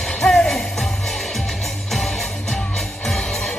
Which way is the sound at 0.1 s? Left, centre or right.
Centre.